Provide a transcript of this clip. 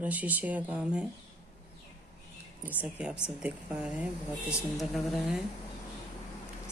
पूरा शीशे का काम है, जैसा कि आप सब देख पा रहे हैं, बहुत ही सुंदर लग रहा है।